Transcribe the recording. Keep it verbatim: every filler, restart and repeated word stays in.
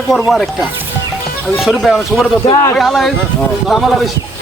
করবো আরেকটা। আমি শরীফ ভাই, আমার সুবর ওই হালায় ঝামেলা বেশি।